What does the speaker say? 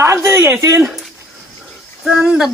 男子野心，真的。